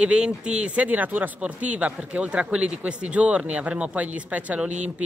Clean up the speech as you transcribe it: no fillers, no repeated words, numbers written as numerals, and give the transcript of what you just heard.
Eventi sia di natura sportiva, perché oltre a quelli di questi giorni avremo poi gli Special Olympics.